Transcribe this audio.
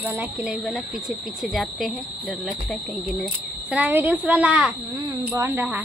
बना कि नहीं बना, पीछे पीछे जाते हैं, डर लगता है कहीं गिरने। सना रील्स बना। बन रहा।